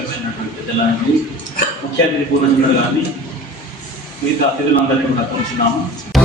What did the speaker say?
పెద్దలందరినీ, ముఖ్య అతిథి పూర్ణచంద్ర గారిని, మిగతా అతిథులందరినీ కూడా కోరుచున్నాము.